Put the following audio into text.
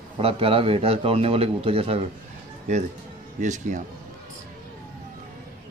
बड़ा प्यारा वेट है इसका, उड़ने वाले कबूतर जैसा वेट। ये देख, ये इसकी आँख।